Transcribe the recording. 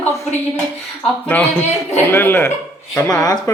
அப்படியே அப்படியே. இல்லை இல்லை, நம்ம.